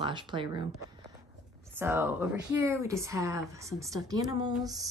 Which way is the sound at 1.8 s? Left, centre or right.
Centre.